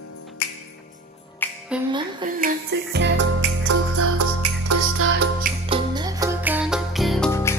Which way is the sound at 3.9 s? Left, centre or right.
Right.